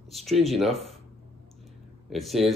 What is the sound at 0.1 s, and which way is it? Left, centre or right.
Speech, centre.